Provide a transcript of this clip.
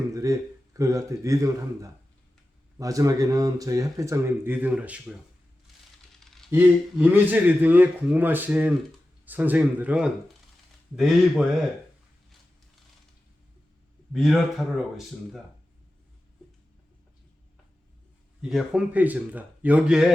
선생님들이 그걸 갖다 리딩을 합니다. 마지막에는 저희 협회장님 리딩을 하시고요. 이 이미지 리딩이 궁금하신 선생님들은 네이버에 미러타로라고 있습니다. 이게 홈페이지입니다. 여기에.